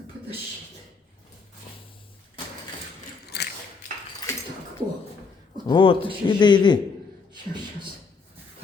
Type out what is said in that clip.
Подожди. Так, о. Вот, іди, іди. Щас, щас.